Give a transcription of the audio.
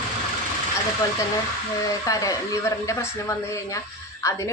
അതേപോലെ തന്നെ ലിവറിൻ്റെ പ്രശ്നം വന്നു കഴിഞ്ഞാൽ അതിന്.